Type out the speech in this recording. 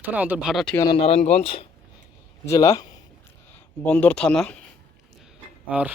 আমাদের ভাটা ঠিকানা নারায়ণগঞ্জ জেলা, বন্দর থানা। আর।